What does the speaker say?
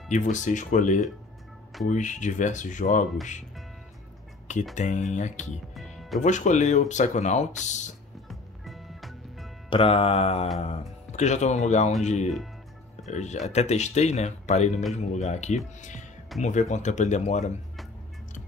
E você escolher os diversos jogos que tem aqui. Eu vou escolher o Psychonauts porque eu já estou num lugar onde eu até testei, né? Parei no mesmo lugar aqui. Vamos ver quanto tempo ele demora.